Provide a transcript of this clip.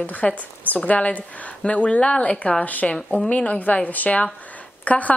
י"ח, פסוק ד', מהולל אקרא השם, ומן אויבי יוושע. ככה.